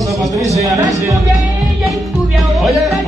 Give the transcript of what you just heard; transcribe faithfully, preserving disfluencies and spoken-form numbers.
Patricia. Tuve a ella y tuve a otra. Oye.